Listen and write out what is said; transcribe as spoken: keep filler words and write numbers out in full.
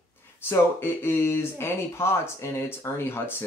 So it is Annie Potts and it's Ernie Hudson.